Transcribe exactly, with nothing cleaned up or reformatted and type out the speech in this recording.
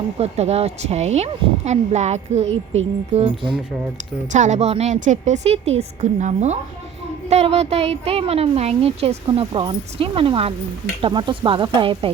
కొత్తగా వచ్చాయి. And black, ఈ పింక్ చాలా బాగున్నాయి అని చెప్పేసి తీసుకున్నాము. తర్వాత అయితే మనం మ్యారినేట్ చేసుకున్న ప్రాన్స్ని మనం టమాటోస్ బాగా ఫ్రై అయిపోయాయి.